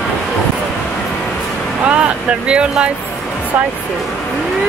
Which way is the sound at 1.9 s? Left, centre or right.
Centre.